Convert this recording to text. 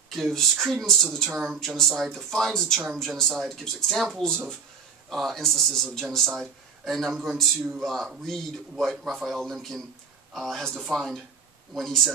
Gives credence to the term genocide, defines the term genocide, gives examples of instances of genocide, and I'm going to read what Raphael Lemkin has defined when he says.